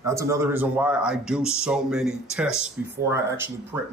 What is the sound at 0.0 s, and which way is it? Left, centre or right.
Speech, centre.